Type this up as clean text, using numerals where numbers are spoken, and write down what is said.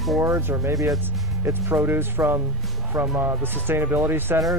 Boards, or maybe it's produce from the Sustainability Center.